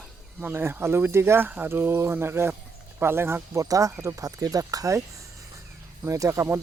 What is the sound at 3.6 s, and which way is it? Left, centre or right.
Speech, right.